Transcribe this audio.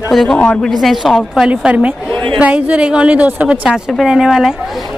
तो देखो और भी डिजाइन सॉफ्ट वाली फर में, प्राइस जो रहेगा ओनली 250 रुपये रहने वाला है।